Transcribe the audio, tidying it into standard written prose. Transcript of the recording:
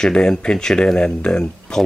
It in, pinch it in, and then pull.